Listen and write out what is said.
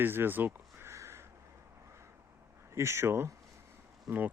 Зв'язок. І що? Ну,